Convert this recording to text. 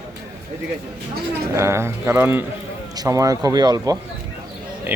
কারণ সময় খুবই অল্প। এই।